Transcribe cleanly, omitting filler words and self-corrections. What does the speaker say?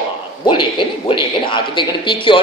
Boleh ke ni? Boleh ke ni? Kita kena fikir.